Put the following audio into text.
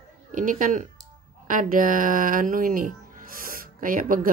Ini kan ada anu ini kayak pegangan.